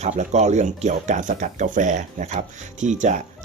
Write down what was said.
ครับแล้วก็เรื่องเกี่ยวกับการสกัดกาแฟนะครับที่จะ